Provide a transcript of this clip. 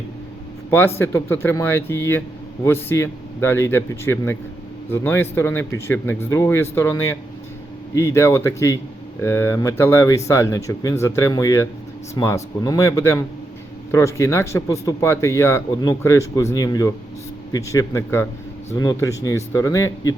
В пасті, тобто тримають її в осі. Далі йде підшипник з одної сторони, підшипник з другої сторони. І йде отакий металевий сальничок, він затримує смазку. Ну, ми будемо трошки інакше поступати. Я одну кришку знімлю з підшипника з внутрішньої сторони і